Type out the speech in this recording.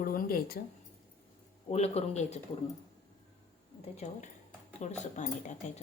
उडवून घ्यायचं, ओलं करून घ्यायचं पूर्ण. त्याच्यावर थोडंसं पाणी टाकायचं.